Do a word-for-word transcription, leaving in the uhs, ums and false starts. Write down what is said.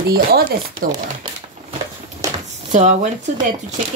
The other store. So I went to there to check.